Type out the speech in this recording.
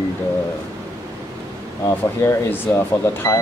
And for here is for the